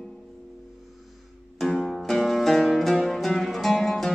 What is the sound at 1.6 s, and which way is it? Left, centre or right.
Music, centre.